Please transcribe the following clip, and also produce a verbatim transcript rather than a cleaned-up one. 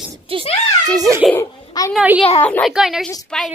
Just, just, I know, yeah, I'm not going. There's a spider.